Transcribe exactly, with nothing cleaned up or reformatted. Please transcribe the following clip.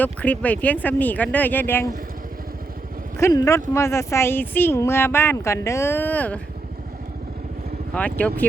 จบคลิปไว้เพียงส่ำนี้ก่อนเด้อยายแดง ขึ้นรถมอเตอร์ไซค์ซิ่งเมื่อบ้านก่อนเด้อ ขอจบคลิป